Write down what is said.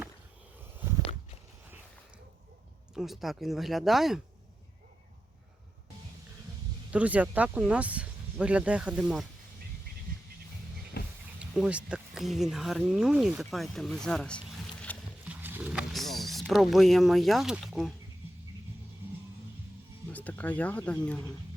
Ось так він виглядає. Друзі, так у нас виглядає хадимар. Ось такий він гарнюній. Давайте ми зараз спробуємо ягодку. Ось така ягода в нього.